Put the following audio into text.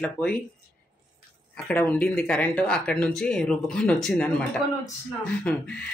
పోయి అక్కడ ఉండింది కరెంటు, అక్కడ నుంచి రుబ్బుకొని వచ్చింది అనమాట. రుబ్బుకొని వచ్చిన.